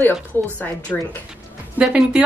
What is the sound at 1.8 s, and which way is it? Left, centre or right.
Speech, centre.